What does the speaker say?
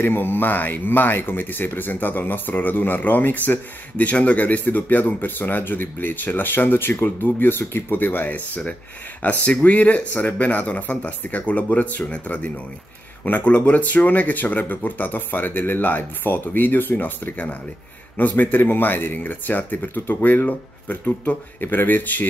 Mai, mai come ti sei presentato al nostro raduno a Romics dicendo che avresti doppiato un personaggio di Bleach, lasciandoci col dubbio su chi poteva essere. A seguire sarebbe nata una fantastica collaborazione tra di noi. Una collaborazione che ci avrebbe portato a fare delle live, foto, video sui nostri canali. Non smetteremo mai di ringraziarti per tutto quello, per tutto e per averci.